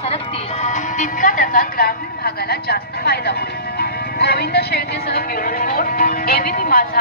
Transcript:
सरकतील तितका त्याचा ग्रामीण भागाला जास्त फायदा होईल. गोविंद शेळकेसह bureau report, ABP माझा.